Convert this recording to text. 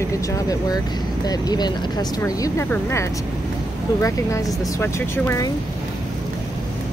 A good job at work that even a customer you've never met who recognizes the sweatshirt you're wearing.